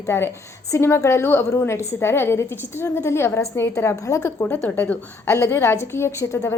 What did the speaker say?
ಸಿನಿಮಾಗಳಲ್ಲೂ ಅವರು ನಟಿಸಿದ್ದಾರೆ. ಅದೇ ರೀತಿ ಚಿತ್ರರಂಗದಲ್ಲಿ ಅವರ ಸ್ನೇಹಿತರ ಬಳಗ ಕೂಡ ದೊಡ್ಡದು. ಅಲ್ಲದೆ ರಾಜಕೀಯ ಕ್ಷೇತ್ರದವರ.